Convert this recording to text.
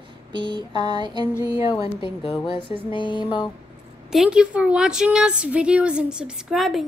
Bingo, and Bingo was his name, oh. Thank you for watching us videos and subscribing.